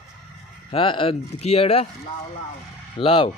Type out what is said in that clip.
হ্যাঁ, কি এটা? লাউ।